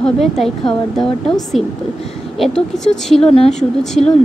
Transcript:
হবে, তাই খাবার দাবারটাও সিম্পল। এত কিছু ছিল না, শুধু ছিল।